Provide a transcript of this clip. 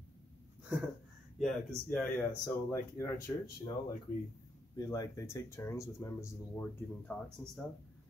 Yeah, because, yeah. So, like, in our church, you know, like, we like, they take turns with members of the ward giving talks and stuff.